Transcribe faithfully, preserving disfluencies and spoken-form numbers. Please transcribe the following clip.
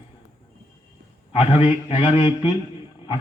আঠারো এগারোই এপ্রিল।